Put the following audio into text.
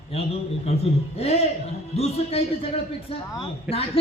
ಯಾವುದು ಇಲ್ಲಿ ಕಳ್ಸೋದು? ಏ, ದಿವ್ಸಕ್ಕೈತಿ ಜಗಳ ಫಿಕ್ಸ. ನಾಲ್ಕು.